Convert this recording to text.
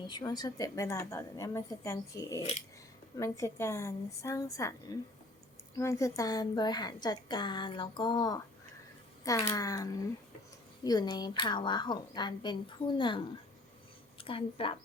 ช่วง step เวลาต่อจากนี้มันคือการ create มันคือการสร้างสรรค์ มันคือการบริหารจัดการแล้วก็ การ อยู่ในภาวะของการเป็นผู้นำ การปรับ